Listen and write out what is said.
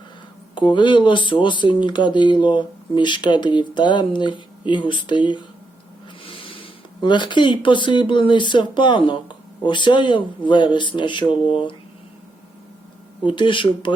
Курилось осені кадило між кедрів темних і густих. Легкий посріблений серпанок осяяв вересня чоло. У тишу.